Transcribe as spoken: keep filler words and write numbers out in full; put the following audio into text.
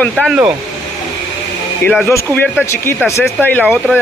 Contando. Y las dos cubiertas chiquitas, esta y la otra de